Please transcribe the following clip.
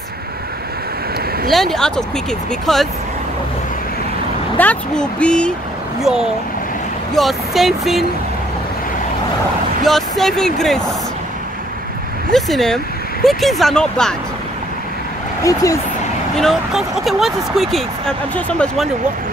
Learn the art of quickies, because that will be your saving grace. Listen, quickies are not bad. It is, you know, okay, what is quickies? I'm sure somebody's wondering what.